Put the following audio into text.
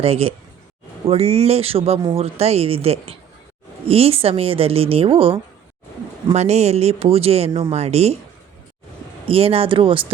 ಒಳ್ಳೆ ಶುಭ ಮುಹೂರ್ತ ಇದೆ. ಈ ಸಮಯದಲ್ಲಿ ನೀವು ಮನೆಯಲ್ಲಿ ಪೂಜೆಯನ್ನು ಮಾಡಿ ಏನಾದರೂ ವಸ್ತು.